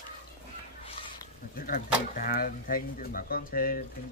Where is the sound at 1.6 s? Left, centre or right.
Left.